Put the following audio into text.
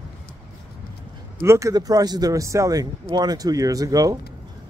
Look at the prices they were selling 1 or 2 years ago.